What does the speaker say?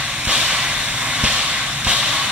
(no speech)